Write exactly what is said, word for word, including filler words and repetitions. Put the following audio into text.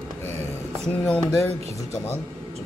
예, 숙련된 기술자만 좀.